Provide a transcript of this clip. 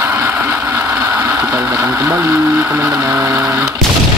Kita ledakan kembali teman-teman.